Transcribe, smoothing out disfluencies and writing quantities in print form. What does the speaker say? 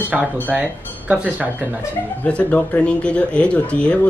Start होता है, कब से स्टार्ट करना चाहिए? वैसे डॉग ट्रेनिंग के जो एज होती है वो